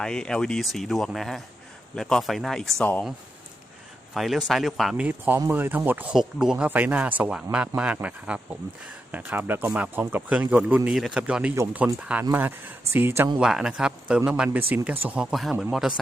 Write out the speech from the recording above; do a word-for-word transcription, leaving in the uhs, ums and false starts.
LED สี่ดวงนะฮะ แล้วก็ไฟหน้าอีก สอง ไฟเลี้ยวซ้ายเลี้ยวขวามีให้พร้อมเลยทั้งหมด หก ดวงครับไฟหน้าสว่างมากๆนะครับผมนะครับแล้วก็มาพร้อมกับเครื่องยนต์รุ่นนี้เลยครับยอดนิยมทนทานมาก สี่ จังหวะนะครับ เติมน้ำมันเบนซินแก๊สโซฮอล์ก็ห้าเหมือนมอเตอร์ไซค์